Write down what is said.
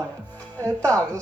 Tak.